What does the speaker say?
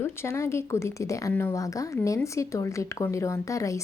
ಚೆನ್ನಾಗಿ ಕುದೀತಿದೆ ಅನ್ನೋವಾಗ ನೆನೆಸಿ ತೊಳೆದಿಟ್ಕೊಂಡಿರುವಂಥ ರೈಸ್.